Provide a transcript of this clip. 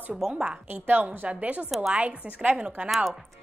Bombar. Então, já deixa o seu like, se inscreve no canal.